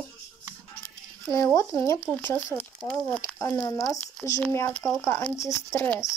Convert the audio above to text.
Ну и вот у меня получился вот такой вот ананас жмякалка антистресс.